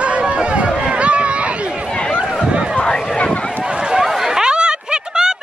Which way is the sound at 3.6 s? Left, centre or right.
Right.